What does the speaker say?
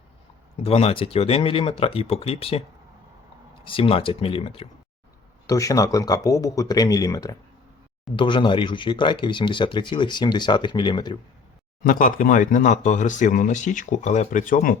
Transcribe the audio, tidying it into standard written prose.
12,1 мм і по кліпсі 17 мм. Товщина клинка по обуху 3 мм. Довжина ріжучої крайки 83,7 мм. Накладки мають не надто агресивну насічку, але при цьому